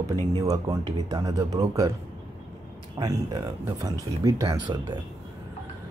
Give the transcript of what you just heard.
Opening new account with another broker, and the funds will be transferred there.